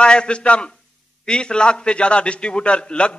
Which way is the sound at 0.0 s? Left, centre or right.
Centre.